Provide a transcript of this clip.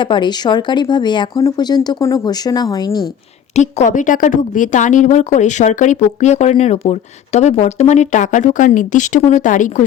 ব্যাপারে সরকারিভাবে এখনও পর্যন্ত কোনো ঘোষণা হয়নি। ঠিক কবে টাকা ঢুকবে তা নির্ভর করে সরকারি প্রক্রিয়াকরণের ওপর। তবে বর্তমানে টাকা ঢোকার নির্দিষ্ট কোনো তারিখ।